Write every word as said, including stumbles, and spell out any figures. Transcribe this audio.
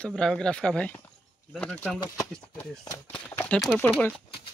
तो बायोग्राफ का भाई देख सकते हैं हम लोग किस तरह से। पड़ पड़ पड़।